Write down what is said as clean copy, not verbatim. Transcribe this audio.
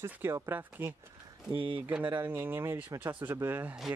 Wszystkie oprawki i generalnie nie mieliśmy czasu, żeby je